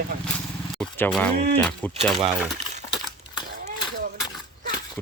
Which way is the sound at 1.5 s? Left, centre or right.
Centre.